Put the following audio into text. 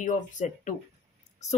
Of Z2. So